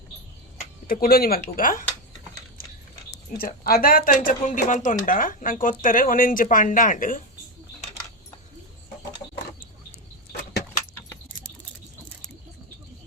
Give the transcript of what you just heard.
ಇತ್ತೆ ಕುಡೊಂಜಿ ಮಲ್ಪುಗ. ಇಂಚ ಅದಾತ ಇಂಚ ಪುಂಡಿ ಮಲ್ತೊಂಡ ನಂಗೆ ಕೊತ್ತರೆ ಒನೆಂಜೆ ಪಾಂಡ ಆಂಡ್.